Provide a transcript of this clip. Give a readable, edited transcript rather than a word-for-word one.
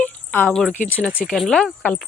ఆ ఉడికించిన చికెన్లో కలుపు.